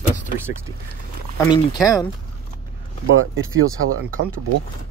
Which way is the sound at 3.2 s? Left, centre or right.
Right.